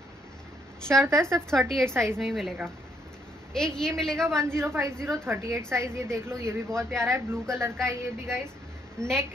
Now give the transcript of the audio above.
शर्त है सिर्फ 38 साइज में ही मिलेगा। एक ये मिलेगा 1050 38 साइज, ये देख लो, ये भी बहुत प्यारा है, ब्लू कलर का है ये भी गाइस। नेक।